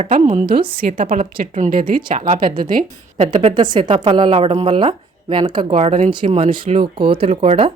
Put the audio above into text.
ముందు సీతాఫలపు చెట్టు ఉండేది, చాలా పెద్దది. పెద్ద పెద్ద సీతాఫలాలు అవడం వల్ల వెనక గోడ నుంచి మనుషులు, కోతులు కూడా.